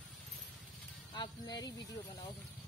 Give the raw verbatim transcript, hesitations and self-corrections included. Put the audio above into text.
आप मेरी वीडियो बनाओ।